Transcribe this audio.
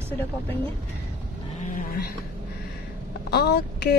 Sudah koplingnya. Nah, oke.